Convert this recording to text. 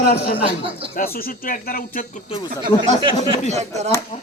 আর সে নাই। স্যার 64 এক দ্বারা উচ্ছেদ করতে হবে স্যার। এক দ্বারা।